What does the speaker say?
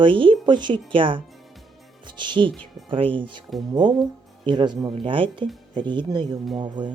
Свої почуття. Вчіть українську мову і розмовляйте рідною мовою.